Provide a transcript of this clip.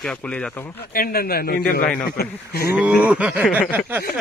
आपको ले जाता हूँ इंडियन राइनो पे।